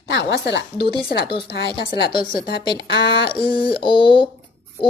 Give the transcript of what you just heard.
ถ้าหากว่าสระดูที่สระตัวสุดท้ายค่ะสระตัวสุดท้ายเป็น r u o.